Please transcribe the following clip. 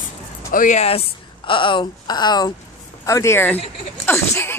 Oh yes. Uh-oh. Uh-oh. Oh dear.